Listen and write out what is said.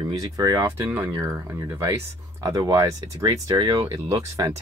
Music very often on your device. Otherwise, it's a great stereo. It looks fantastic.